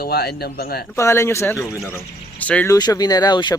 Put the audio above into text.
Gawaan ng banga. Ano pangalan niyo, sir? Lucio Vinarao. Sir Lucio Vinarao, siya.